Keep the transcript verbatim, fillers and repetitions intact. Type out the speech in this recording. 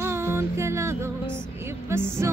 Congelados y pasó.